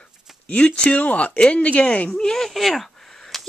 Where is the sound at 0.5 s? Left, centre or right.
Left.